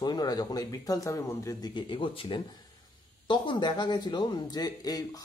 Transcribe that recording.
সৈন্যরা যখন এই বিঠ্ঠল স্বামী মন্দিরের দিকে এগোচ্ছিলেন, তখন দেখা গেছিল যে এই